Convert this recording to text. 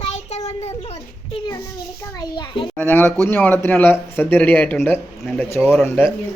കഴിച്ച കൊണ്ട് ഒത്തിരി ഒന്നും വിളിക്കാൻ വയ്യ. ഞങ്ങളെ കുഞ്ഞോണത്തിനുള്ള സദ്യ റെഡി ആയിട്ടുണ്ട്. എന്റെ ചോറുണ്ട്.